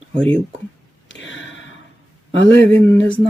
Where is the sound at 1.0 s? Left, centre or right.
Left.